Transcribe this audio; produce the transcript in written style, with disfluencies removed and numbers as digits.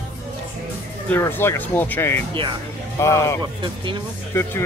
There was like a small chain. Yeah. What, 15 of them? 15.